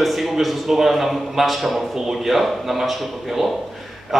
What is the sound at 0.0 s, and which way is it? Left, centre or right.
A man's voice, centre.